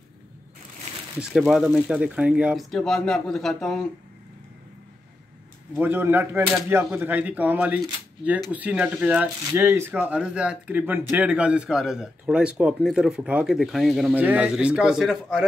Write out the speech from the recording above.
इसके बाद हमें क्या दिखाएंगे आप? इसके बाद मैं आपको दिखाता हूँ वो जो नेट मैंने अभी आपको दिखाई थी काम वाली, ये उसी नेट पे है। ये इसका अर्ज़ है, तकरीबन 1.5 गज इसका अर्ज़ है। थोड़ा इसको अपनी तरफ उठा के दिखाएं अगर हमारे नाज़रीन को। इसका सिर्फ।